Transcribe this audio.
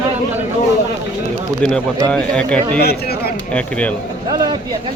পুদিনা পাতা এক আটি 1 রিয়াল।